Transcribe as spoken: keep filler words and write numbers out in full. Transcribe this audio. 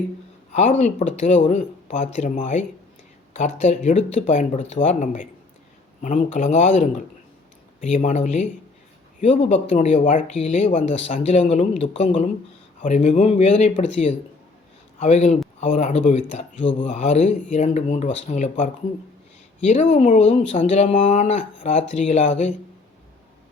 ஆறுதல் படுத்துகிற ஒரு பாத்திரமாய் கர்த்தர் எடுத்து பயன்படுத்துவார் நம்மை. மனம் கலங்காதிருங்கள். பிரியமானவர்களே, யோபு பக்தனுடைய வாழ்க்கையிலே வந்த சஞ்சலங்களும் துக்கங்களும் அவரை மிகவும் வேதனைப்படுத்தியது. அவைகள் அவர் அனுபவித்தார். யோபு ஆறு இரண்டு மூன்று வசனங்களை பார்க்கும். இரவு முழுவதும் சஞ்சலமான ராத்திரிகளாக.